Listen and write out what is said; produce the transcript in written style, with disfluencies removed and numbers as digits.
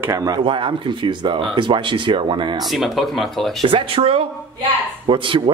Camera. Why I'm confused though is why she's here at 1 a.m. See my Pokémon collection. Is that true? Yes. What